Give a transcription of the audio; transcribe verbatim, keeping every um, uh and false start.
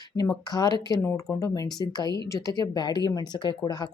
ನಿಮ್ಮ ಖಾರಕ್ಕೆ ನೋಡಿಕೊಂಡು ಮೆಣಸಿನ್ಕಾಯಿ ಜೊತೆಗೆ ಬ್ಯಾಡಗಿ ಮೆಣಸಿನ್ಕಾಯಿ ಕೂಡ ಹಾಕಿ.